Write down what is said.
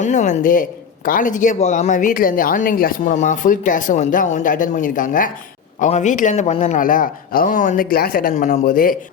பொண்ணு வந்து காலேஜுக்கே போகாமல் வீட்டிலேருந்து ஆன்லைன் கிளாஸ் மூலமாக ஃபுல் கிளாஸும் வந்து அவங்க வந்து அட்டன் பண்ணியிருக்காங்க. அவங்க வீட்டிலேருந்து பண்ணனால அவங்க வந்து கிளாஸ் அட்டன் பண்ணும்போது.